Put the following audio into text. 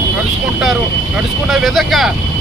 నడుచుకుంటారు. నడుచుకునే విధంగా.